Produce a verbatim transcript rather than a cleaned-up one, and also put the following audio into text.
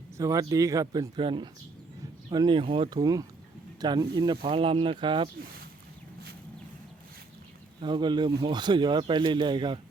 สวัสดีครับเพื่อนๆวันนี้หัวถุง จันทร์อินทผลัมนะครับ เราก็เริ่มหัวทยอยไปเรื่อยๆครับ